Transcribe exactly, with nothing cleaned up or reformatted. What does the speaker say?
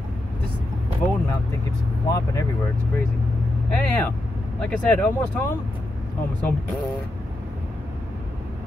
This phone mount thing keeps flopping everywhere. It's crazy. Anyhow, like I said, almost home. Almost home.